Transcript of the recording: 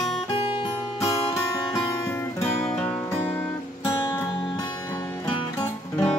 (no speech)